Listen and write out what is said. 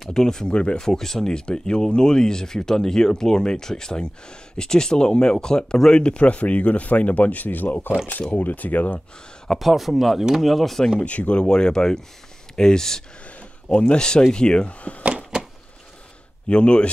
I don't know if I'm going to be able to focus on these, but you'll know these if you've done the heater blower matrix thing. It's just a little metal clip. Around the periphery, you're going to find a bunch of these little clips that hold it together. Apart from that, the only other thing which you've got to worry about is on this side here, you'll notice